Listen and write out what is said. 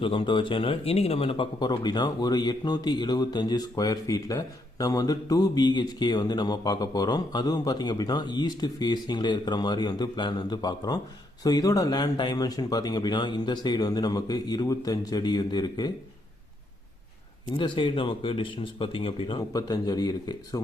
Welcome to our channel. இன்றைக்கி நம்ம என்ன பார்க்க போகிறோம் அப்படின்னா, ஒரு 875 ஸ்கொயர் ஃபீட்டில் நம்ம வந்து 2 BHK வந்து நம்ம பார்க்க போகிறோம். அதுவும் பார்த்திங்க அப்படின்னா ஈஸ்ட் ஃபேஸிங்கில் இருக்கிற மாதிரி வந்து பிளான் வந்து பார்க்குறோம். ஸோ இதோட லேண்ட் டைமென்ஷன் பார்த்திங்க அப்படின்னா இந்த சைடு வந்து நமக்கு 25 அடி வந்து இருக்குது. இந்த சைடு நமக்கு டிஸ்டன்ஸ் பார்த்திங்க அப்படின்னா 35 அடி இருக்குது. ஸோ